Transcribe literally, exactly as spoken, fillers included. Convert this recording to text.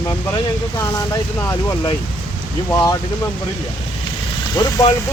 മെമ്പറെ ഞങ്ങൾക്ക് കാണാണ്ടായിട്ട് നാല് കൊല്ലായി. ഈ വാർഡിന് മെമ്പറില്ല. ഒരു ബൾബ്.